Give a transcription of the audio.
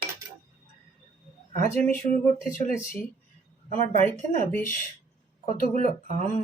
আজ আমি শুরু করতে চলেছি, আমার বাড়িতে না বেশ কতগুলো আম।